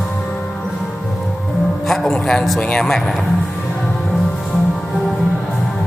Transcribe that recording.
พระองค์ประธานสวยงามมากนะครับ